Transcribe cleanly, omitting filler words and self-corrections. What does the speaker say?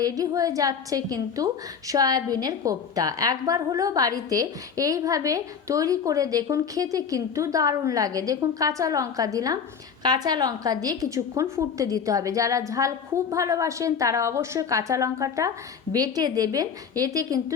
Ready হয়ে যাচ্ছে কিন্তু সয়াবিনের কোপ্তা। একবার হলেও বাড়িতে এইভাবে তৈরি করে দেখুন, খেতে কিন্তু দারুণ লাগে। দেখুন কাঁচা লঙ্কা দিলাম, কাঁচা লঙ্কা দিয়ে কিছুক্ষণ ফুটতে দিতে হবে। যারা ঝাল খুব ভালোবাসেন তারা অবশ্যই কাঁচা লঙ্কাটা বেটে দেবেন, এতে কিন্তু।